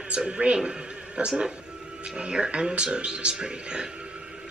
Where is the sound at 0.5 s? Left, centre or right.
Right.